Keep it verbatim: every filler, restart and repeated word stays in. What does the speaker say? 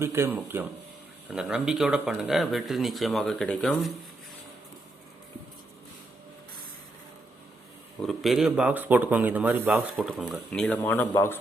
நம்பிக்கை முக்கியம். அந்த நம்பிக்கையோடு பண்ணுங்கள், வெற்றி நிச்சயமாக கிடைக்கும். ஒரு பெரிய பாக்ஸ் போட்டுக்கோங்க. இந்த மாதிரி பாக்ஸ் போட்டுக்கோங்க, நீளமான பாக்ஸ்.